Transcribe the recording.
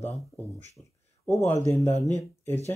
Olmuşdur. O valideynlərini erkən.